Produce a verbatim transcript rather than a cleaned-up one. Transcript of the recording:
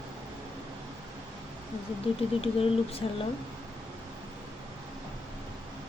দুটি দুটি করে লুপ ছাড়লাম।